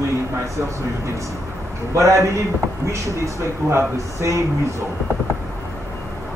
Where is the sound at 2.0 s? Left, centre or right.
Right.